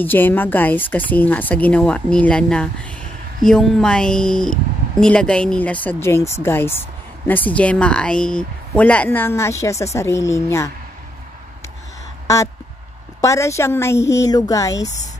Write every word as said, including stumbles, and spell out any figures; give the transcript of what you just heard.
Gemma guys, kasi nga sa ginawa nila na yung may nilagay nila sa drinks guys, na si Gemma ay wala na nga siya sa sarili niya. At para siyang nahihilo guys.